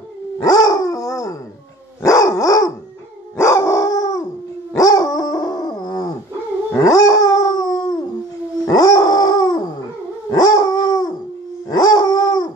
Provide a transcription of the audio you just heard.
(no speech)